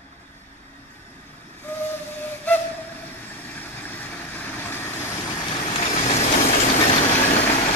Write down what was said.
(no speech)